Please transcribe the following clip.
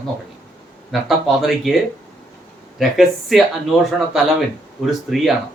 ഉറങ്ങി. നട്ടപ്പാതിരയ്ക്ക് രഹസ്യ അന്വേഷണ തലവൻ ഒരു സ്ത്രീയാണ്.